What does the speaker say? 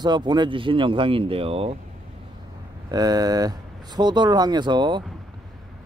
보내주신 영상인데요. 소돌항에서.